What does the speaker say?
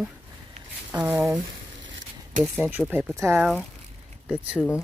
The Essential paper towel, the two